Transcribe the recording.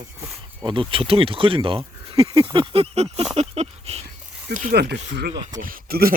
아, 너 저통이 더 커진다. 뜨뜨한데 불어갖고. 뜯어.